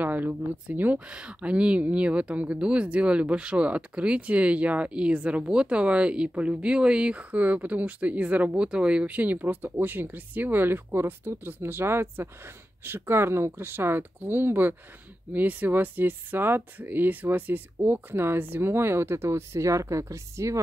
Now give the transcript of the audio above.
Люблю, ценю. Они мне в этом году сделали большое открытие. Я и заработала, и полюбила их, потому что и заработала, и вообще они просто очень красивые, легко растут, размножаются, шикарно украшают клумбы. Если у вас есть сад, если у вас есть окна зимой, вот это вот все яркое, красиво.